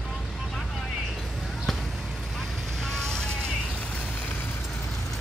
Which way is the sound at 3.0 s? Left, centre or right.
Centre.